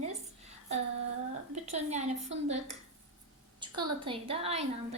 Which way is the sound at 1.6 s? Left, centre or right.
Centre.